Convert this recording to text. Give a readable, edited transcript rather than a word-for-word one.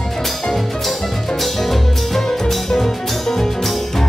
(no speech)